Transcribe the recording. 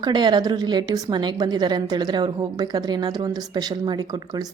ಕಡೆ ಯಾರಾದರೂ ರಿಲೇಟಿವ್ಸ್ ಮನೆಗೆ ಬಂದಿದ್ದಾರೆ ಅಂತ ಹೇಳಿದ್ರೆ ಅವ್ರು ಹೋಗಬೇಕಾದ್ರೆ ಏನಾದರೂ ಒಂದು ಸ್ಪೆಷಲ್ ಮಾಡಿ ಕೊಟ್ಟು.